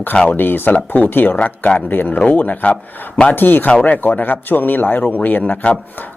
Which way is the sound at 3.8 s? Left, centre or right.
Left.